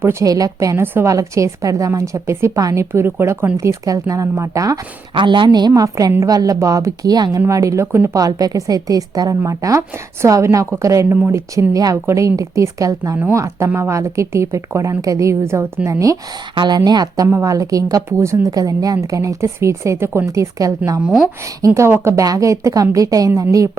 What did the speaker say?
చేయలేకపోయాను. సో వాళ్ళకి చేసి పెడదామని చెప్పేసి పానీపూరి కూడా కొని తీసుకెళ్తున్నాను అనమాట. అలానే మా ఫ్రెండ్ వాళ్ళ బాబుకి అంగన్వాడీలో కొన్ని పాల ప్యాకెట్స్ అయితే ఇస్తారనమాట. సో అవి నాకు ఒక 2-3 ఇచ్చింది, అవి కూడా ఇంటికి తీసుకెళ్తున్నాను. అత్తమ్మ వాళ్ళకి టీ పెట్టుకోవడానికి అది యూజ్ అవుతుందని. అలానే అత్తమ్మ వాళ్ళకి ఇంకా పూజ ఉంది కదండి, అందుకని అయితే స్వీట్స్ అయితే కొని తీసుకెళ్తున్నాము. ఇంకా ఒక బ్యాగ్ అయితే కంప్లీట్ అయిందండి.